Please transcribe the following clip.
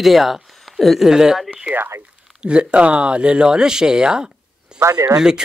De ya? Li Lalişê ya hey. Li Lalişê ya? Belê, belê. Li.